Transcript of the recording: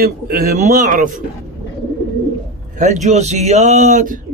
ما اعرف هالجوزيات.